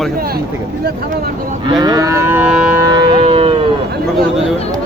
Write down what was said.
সামনে থেকে। যাই হোক, আমরা গরু।